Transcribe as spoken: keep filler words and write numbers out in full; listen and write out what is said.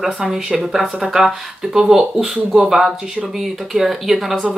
Dla samej siebie, praca taka typowo usługowa, gdzie się robi takie jednorazowe.